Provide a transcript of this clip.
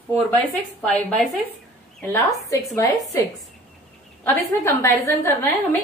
4/6, 5/6 and last 6/6। अब इसमें comparison करना है हमें।